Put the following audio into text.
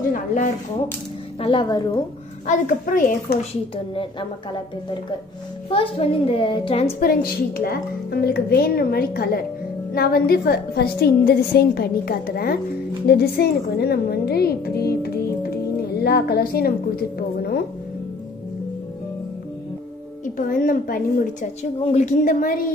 நல்லா இருக்கும், நல்லா வரும். அதுக்கப்புறம் A4 sheet ஒன்று நம்ம கலர் பேப்பருக்கு. ஃபர்ஸ்ட் வந்து இந்த டிரான்ஸ்பரண்ட் ஷீட்டில் நம்மளுக்கு வேணுற மாதிரி கலர் நான் வந்து ஃபஸ்ட்டு இந்த டிசைன் பண்ணி காட்டுறேன். இந்த டிசைனுக்கு வந்து நம்ம வந்து இப்படி இப்படி இப்படின்னு எல்லா கலர்ஸையும் நம்ம கொடுத்துட்டு போகணும். இப்போ வந்து நம்ம பண்ணி முடிச்சாச்சு. உங்களுக்கு இந்த மாதிரி.